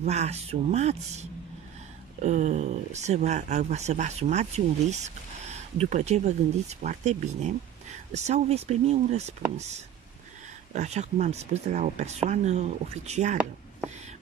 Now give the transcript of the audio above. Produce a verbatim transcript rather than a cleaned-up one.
Vă asumați, să vă, să vă asumați un risc după ce vă gândiți foarte bine sau veți primi un răspuns, așa cum am spus, de la o persoană oficială.